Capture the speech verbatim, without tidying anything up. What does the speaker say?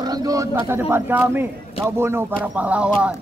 Renggut masa depan kami, kau bunuh para pahlawan.